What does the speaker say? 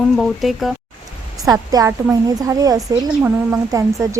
बहुतेक 7 ते 8 महिने झाले असेल, म्हणून मग त्यांचं जे.